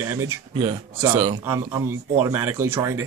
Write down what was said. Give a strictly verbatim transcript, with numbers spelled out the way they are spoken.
Damage. Yeah. So, So I'm I'm automatically trying to.